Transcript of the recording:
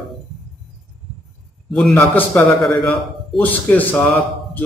वो नाकस पैदा करेगा। उसके साथ जो।